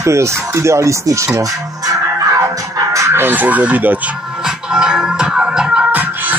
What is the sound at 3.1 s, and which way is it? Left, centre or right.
Speech, right.